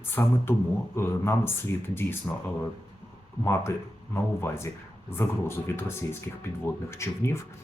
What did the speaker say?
Саме тому нам слід дійсно мати на увазі загрозу від російських підводних човнів.